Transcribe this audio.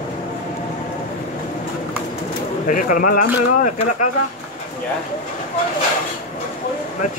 Hay que calmar el hambre, ¿no? De aquí a la casa. Ya. Una.